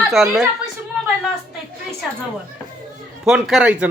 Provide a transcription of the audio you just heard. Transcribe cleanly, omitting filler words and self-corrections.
चाललोय. त्याच्यापाशी मोबाईल असतंय त्रिशाजवळ. फोन करायचं.